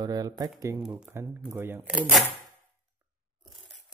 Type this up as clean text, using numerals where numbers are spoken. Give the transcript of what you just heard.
Tutorial packing bukan goyang ini.